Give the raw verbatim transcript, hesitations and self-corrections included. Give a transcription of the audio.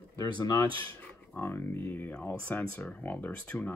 There's a notch on the Hall sensor. Well, there's two notches.